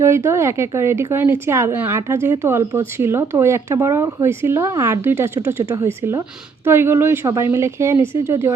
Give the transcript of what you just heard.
ওই তো এক এক রেডি করে নিচ্ছি। আর আটা যেহেতু অল্প ছিল, তো ওই একটা বড় হয়েছিল আর দুইটা ছোট ছোট হয়েছিল, তো ওইগুলোই সবাই মিলে খেয়ে নিছি। যদিও।